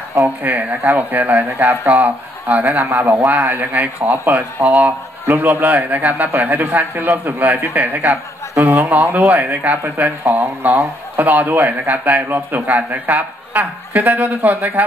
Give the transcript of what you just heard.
โอเคนะครับโอเคเลยนะครับก็แนะนำมาบอกว่ายังไงขอเปิดพอรวมๆเลยนะครับน่าเปิดให้ทุกท่านขึ้นร่วมสนุกเลยพิเศษให้กับหนูๆน้องๆด้วยนะครับเพื่อนๆของน้องต้นอ้อด้วยนะครับได้ร่วมสนุกกันนะครับอ่ะขึ้นได้ด้วยทุกคนนะครับ